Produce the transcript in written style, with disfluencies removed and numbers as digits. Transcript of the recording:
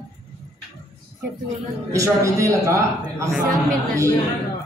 Israel mite lakah a kha hi.